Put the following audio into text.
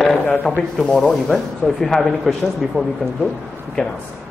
topic tomorrow even. So if you have any questions before we conclude, you can ask.